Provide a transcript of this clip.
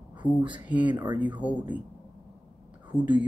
Whose hand are you holding? Who do you